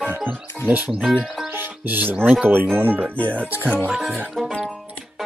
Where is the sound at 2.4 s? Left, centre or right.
Right.